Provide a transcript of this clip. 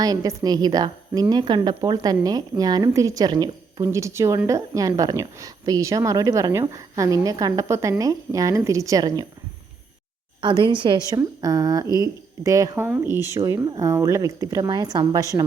എന്റെ സ്നേഹിത, നിന്നെ കണ്ടപ്പോൾ തന്നെ ഞാനും തിരിച്ചറിഞ്ഞു, പുഞ്ചിരിച്ചുകൊണ്ട് ഞാൻ പറഞ്ഞു. അപ്പോൾ ഈശോ മറുപടി പറഞ്ഞു, നിന്നെ കണ്ടപ്പോൾ തന്നെ ഞാനും തിരിച്ചറിഞ്ഞു. അതിനുശേഷം ഈ ഇദ്ദേഹവും ഈശോയും ഉള്ള വ്യക്തിപരമായ സംഭാഷണം.